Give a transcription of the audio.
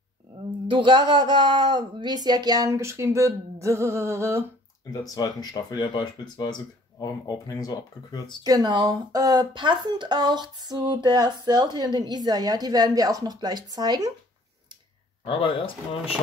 Durarara, wie es ja gern geschrieben wird. In der zweiten Staffel ja beispielsweise auch im Opening so abgekürzt. Genau. Passend auch zu der Celty und den Isaya, die werden wir auch noch gleich zeigen. Aber erstmal